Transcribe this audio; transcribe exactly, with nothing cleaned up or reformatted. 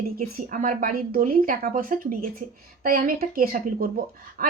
গেছি, আমার বাড়ির দলিল টাকা পয়সা চুরি গেছে, তাই আমি একটা কেস আপিল করব। আর।